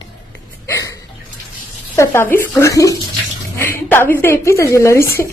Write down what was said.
তা তাবিজ কই? তাবিজ দিয়ে এই পিছে ঝুলে রইছে।